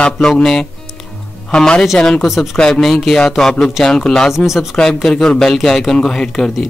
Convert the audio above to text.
आप लोग ने हमारे चैनल को सब्सक्राइब नहीं किया तो आप लोग चैनल को लाजमी सब्सक्राइब करके और बेल के आइकन को हिट कर दीजिए।